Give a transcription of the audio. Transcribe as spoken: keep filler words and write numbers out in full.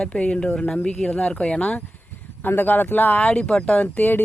பெய்யுன்ற ஒரு நம்பிக்கையில் தான் இருக்கும். ஏன்னா அந்த காலத்தில் ஆடி பட்டம் தேடி.